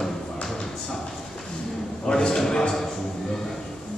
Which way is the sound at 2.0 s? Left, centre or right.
Left.